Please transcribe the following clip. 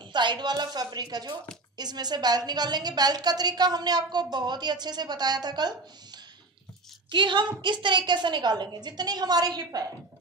Side वाला fabric है जो, इसमें से बेल्ट निकाल लेंगे। बेल्ट का तरीका हमने आपको बहुत ही अच्छे से बताया था कल कि हम किस तरीके से निकालेंगे। जितनी हमारी हिप है।